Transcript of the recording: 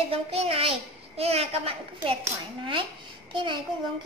Giống cái này nên là các bạn cứ vẹt thoải mái. Cái này cũng giống.